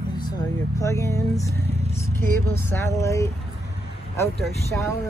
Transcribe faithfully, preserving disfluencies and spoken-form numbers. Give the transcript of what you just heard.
There's all your plug-ins, cable, satellite, outdoor shower.